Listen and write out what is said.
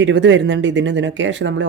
20 വരുന്നുണ്ട് ഇതിനൊക്കെ. പക്ഷെ നമ്മൾ